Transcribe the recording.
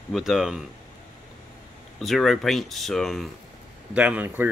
With Zero Paints Diamond Clear.